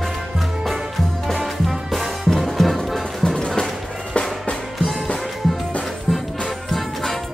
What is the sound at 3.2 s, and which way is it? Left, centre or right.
Music, left.